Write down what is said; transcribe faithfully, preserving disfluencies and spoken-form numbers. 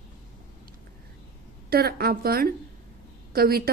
तर आपण कविता.